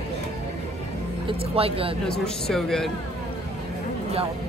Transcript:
It's quite good. Those are so good. Yeah.